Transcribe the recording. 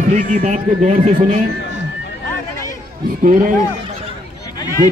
Referee की बात को गौर से सुने। स्कोरर जो।